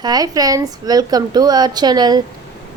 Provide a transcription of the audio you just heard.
Hi friends, welcome to our channel.